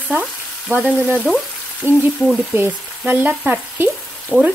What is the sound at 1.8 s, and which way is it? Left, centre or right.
Frying, right.